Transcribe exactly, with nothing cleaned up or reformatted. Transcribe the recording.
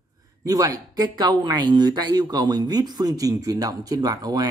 Như vậy cái câu này người ta yêu cầu mình viết phương trình chuyển động trên đoạn o a.